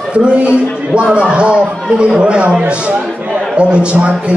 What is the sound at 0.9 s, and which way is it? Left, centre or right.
A man's voice, right.